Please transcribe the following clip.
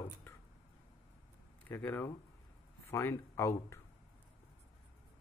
क्या कह रहा हूँ? Find out.